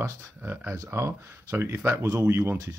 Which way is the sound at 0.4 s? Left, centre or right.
Right.